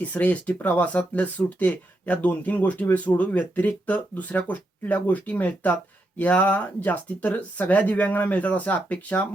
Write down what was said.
तिसरे ST प्रवासातले सूट, ते या 2-3 गोष्टी सोडून व्यतिरिक्त दुसऱ्या कुठल्या गोष्टी मिळतात, या जास्ती तर सगळ्या दिव्यांगांना मिळतात अशा अपेक्षा.